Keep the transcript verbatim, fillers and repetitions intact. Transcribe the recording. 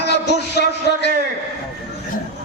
দুঃশাসনকে।